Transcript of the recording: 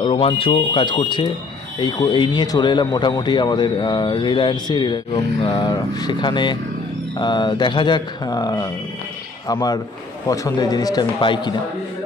রোমাঞ্চ কাজ করছে। এই নিয়ে চলে এলাম মোটামুটি আমাদের রিলায়েন্সে, এবং সেখানে দেখা যাক আমার পছন্দের জিনিসটা আমি পাই কিনা।